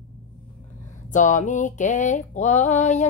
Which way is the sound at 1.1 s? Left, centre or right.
Left.